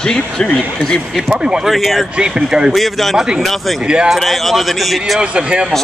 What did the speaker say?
Jeep too, because he probably wants you to buy a Jeep and go. We have done nothing today other than eat. Videos of him.